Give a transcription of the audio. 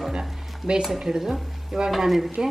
ಇವಾಗ ಬೇಯಿಸೋಕೆ ಹಿಡಿದು ಇವಾಗ ನಾನು ಇದಕ್ಕೆ.